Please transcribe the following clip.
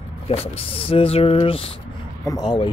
Got some scissors. I'm always